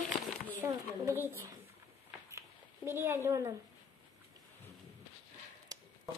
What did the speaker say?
Все, берите. Бери, Алена.